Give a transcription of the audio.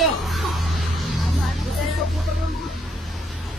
Tama na, sir.